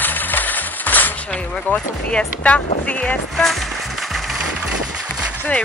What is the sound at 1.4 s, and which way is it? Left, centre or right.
Speech, left.